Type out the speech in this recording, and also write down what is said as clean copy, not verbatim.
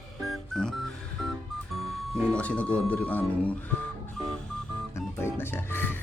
Huh? Ngayon kasi nag-order yung amo mo. Ano, pait na siya.